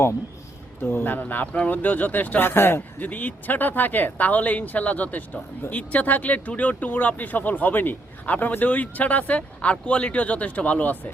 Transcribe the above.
কম তো। না না না, আপনার মধ্যেও যথেষ্ট আছে। যদি ইচ্ছাটা থাকে তাহলে ইনশাল্লাহ যথেষ্ট। ইচ্ছা থাকলে টুডে ও টুমোরো আপনি সফল হবেনই। আপনার মধ্যে ওই ইচ্ছাটা আছে আর কোয়ালিটিও যথেষ্ট ভালো আছে।